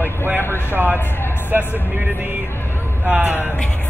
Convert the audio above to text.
Like glamour shots, excessive nudity.